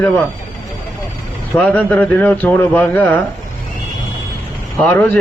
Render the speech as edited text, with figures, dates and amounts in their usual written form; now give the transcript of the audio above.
స్వాతంత్ర దినోత్సవంలో భాగంగా ఆ రోజు.